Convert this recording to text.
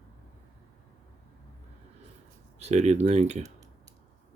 Все рідненьке.